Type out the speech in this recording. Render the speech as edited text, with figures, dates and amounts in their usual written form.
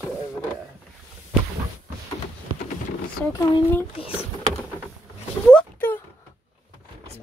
Over there. So can we make this? What the?